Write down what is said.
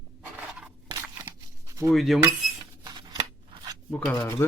Bu videomuz bu kadardı.